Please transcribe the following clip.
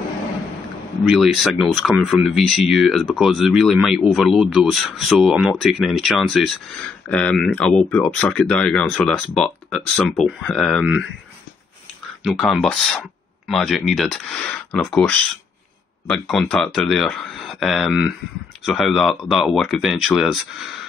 Relay signals coming from the VCU is because they really might overload those, so I'm not taking any chances. I will put up circuit diagrams for this, but it's simple. No CAN bus magic needed, and of course big contactor there. So how that'll work eventually is